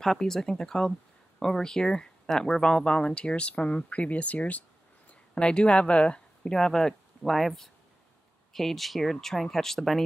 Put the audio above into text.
Poppies, I think they're called, over here that were all volunteers from previous years. And I do have a, we do have a live cage here to try and catch the bunnies.